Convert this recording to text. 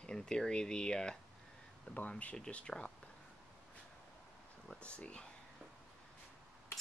In theory, the bomb should just drop. So let's see.